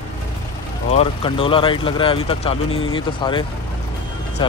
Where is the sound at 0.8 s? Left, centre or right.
Centre.